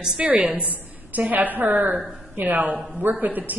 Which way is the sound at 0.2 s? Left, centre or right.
Right.